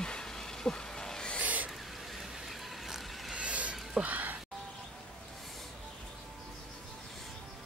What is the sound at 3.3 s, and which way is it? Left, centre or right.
Vehicle, right.